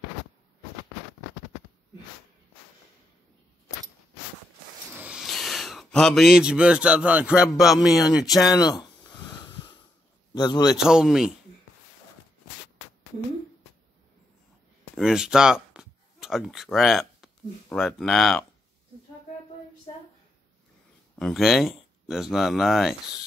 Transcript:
Papa Eats, you better stop talking crap about me on your channel. That's what they told me. You're gonna stop talking crap right now. Don't talk crap about yourself. Okay? That's not nice.